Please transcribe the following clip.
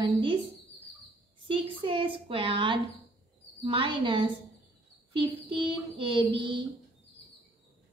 This 6a squared minus 15ab.